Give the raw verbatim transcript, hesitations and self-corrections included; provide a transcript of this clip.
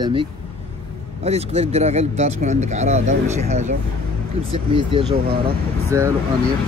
غادي تقدري ديرها غير للدار، تكون عندك عراضه ولا شي حاجة، تلبسي قميص ديال جوهره غزال وانيق.